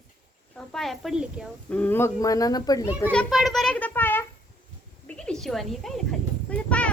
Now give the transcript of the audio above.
अहो, पाया पडले की अहो. मग मनानं पडलं तरी. तुझ्या पड बरं एकदा पाया. कुठे गेली शिवानी? काय खाली? तुझ्या पाया.